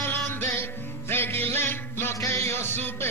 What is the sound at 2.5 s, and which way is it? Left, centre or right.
Music, left.